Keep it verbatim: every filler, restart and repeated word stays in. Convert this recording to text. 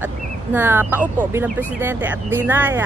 At na paupo bilang presidente at dinaya.